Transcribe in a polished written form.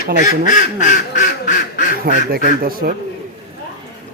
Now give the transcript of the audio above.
ফালাইছে না? না। দেখেন দর্শক।